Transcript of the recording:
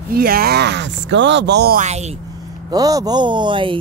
Yes, good boy. Good boy.